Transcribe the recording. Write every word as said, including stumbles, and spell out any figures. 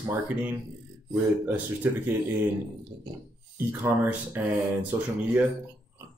Marketing with a certificate in e-commerce and social media.